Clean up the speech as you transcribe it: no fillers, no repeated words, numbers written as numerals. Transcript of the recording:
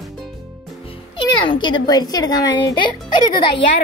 ഇനി നമുക്കിത് പൊരിച്ചെടുക്കാൻ വേണ്ടിയിട്ട് ഒരിത് തയ്യാറെടുക്കാം.